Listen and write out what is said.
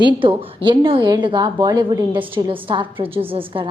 దీంతో ఎన్నో ఏళ్లుగా బాలీవుడ్ ఇండస్ట్రీలో స్టార్ ప్రొడ్యూసర్స్గా